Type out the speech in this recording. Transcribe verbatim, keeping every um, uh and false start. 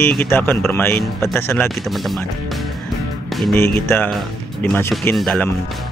Kita akan bermain petasan lagi teman-teman. Ini kita dimasukin dalam.